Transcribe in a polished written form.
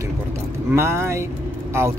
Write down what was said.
Importante, mai.